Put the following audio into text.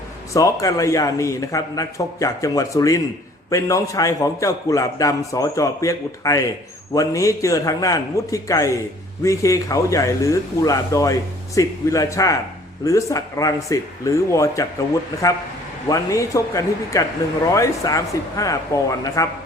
สกัลยาณีนะครับนักชกจากจังหวัดสุรินทร์เป็นน้องชายของเจ้ากุหลาบดำสจเปียกอุทัยวันนี้เจอทางด้านวุฒิไก่วีเคเขาใหญ่หรือกุหลาบดอยสิทธิ์วิรชาติ หรือศักดิ์รังสิตหรือวจักรวุฒินะครับ วันนี้ชกกันที่พิกัด 135 ปอนด์นะครับ